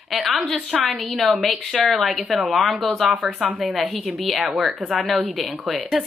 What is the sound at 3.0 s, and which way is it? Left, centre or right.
Speech, right.